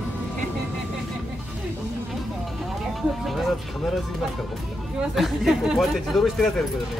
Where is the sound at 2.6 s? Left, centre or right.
Centre.